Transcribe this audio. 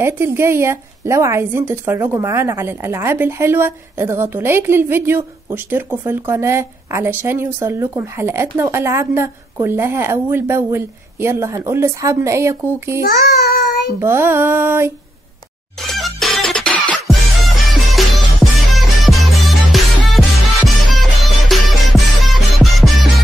الجاية. لو عايزين تتفرجوا معانا على الألعاب الحلوة اضغطوا like للفيديو واشتركوا في القناة علشان يوصل لكم حلقاتنا وألعابنا كلها أول بأول. يلا هنقول لأصحابنا إيه يا كوكي؟ Bye. Bye.